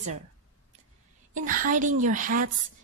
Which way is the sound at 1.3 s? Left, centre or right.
Right.